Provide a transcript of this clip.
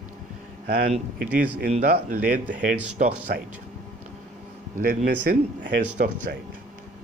and it is in the lathe headstock side, lathe machine headstock side.